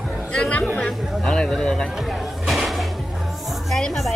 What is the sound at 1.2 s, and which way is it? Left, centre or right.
Speech, centre.